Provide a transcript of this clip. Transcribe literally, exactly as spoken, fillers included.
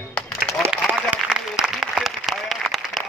और आज आपने वो फिर से दिखाया।